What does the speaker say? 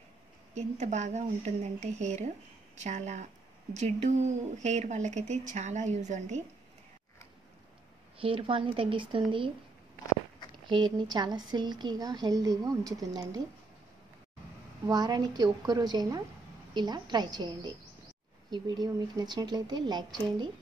ఎంత బాగా ఉంటుందంటే హెయిర్ చాలా జిడ్డు హెయిర్ వాళ్ళకైతే చాలా యూజ్ అండి. హెయిర్ ఫాల్ని తగ్గిస్తుంది, హెయిర్ని చాలా సిల్కీగా హెల్తీగా ఉంచుతుందండి. వారానికి ఒక్కరోజైనా ఇలా ట్రై చేయండి. ఈ వీడియో మీకు నచ్చినట్లయితే లైక్ చేయండి.